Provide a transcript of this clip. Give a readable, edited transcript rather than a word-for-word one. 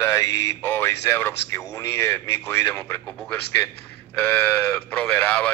I iz Evropske unije, mi koji idemo preko Bugarske, proveravaju.